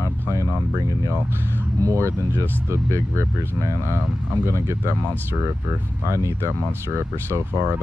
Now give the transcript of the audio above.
I'm planning on bringing y'all more than just the big rippers, man. I'm gonna get that Monsterripper. I need that Monsterripper so far.